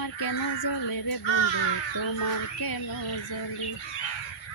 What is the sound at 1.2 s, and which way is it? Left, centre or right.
Speech, left.